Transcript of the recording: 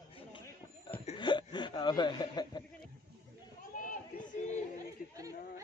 कितना।